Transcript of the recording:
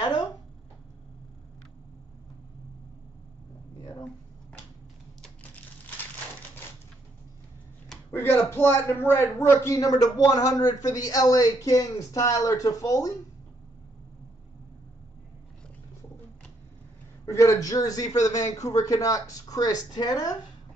Nieto. We've got a platinum red rookie number to 100 for the LA Kings, Tyler Toffoli. We've got a jersey for the Vancouver Canucks, Chris Tanev.